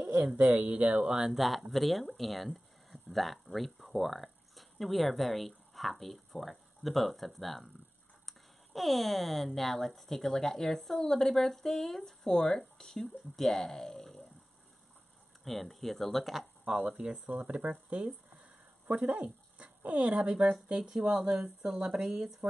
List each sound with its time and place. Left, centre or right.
0.1 s speech: right
1.0 s speech: centre
1.7 s speech: centre
15.4 s speech: centre
16.6 s speech: centre
17.3 s speech: right
20.7 s speech: centre